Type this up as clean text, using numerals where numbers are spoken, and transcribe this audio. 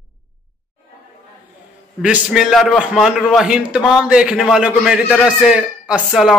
बिस्मिल्लाहिर्रहमानिर्रहीम। तमाम देखने वालों को मेरी तरफ से अस्सलाम।